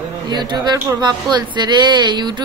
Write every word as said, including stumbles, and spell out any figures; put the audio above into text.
ইউটিউবের প্রভাব পড়ছে রে, ইউটিউব।